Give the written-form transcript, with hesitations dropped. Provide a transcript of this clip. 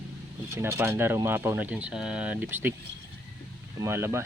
Pag pinapaandar, umapaw na dyan sa dipstick. Lumalabas.